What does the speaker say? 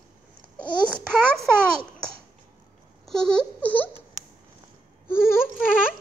It's perfect.